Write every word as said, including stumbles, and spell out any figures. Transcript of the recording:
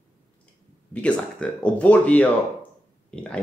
Wie gesagt, obwohl wir in